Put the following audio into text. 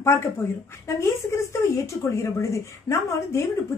பார்க்க போகிறோம். நாம் இயேசு கிறிஸ்துவை ஏற்றுக்கொள்கிற பொழுது நாம் தேவனுடைய